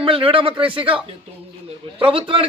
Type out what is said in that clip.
New డెమోక్రసీగా ప్రభుత్వానికి.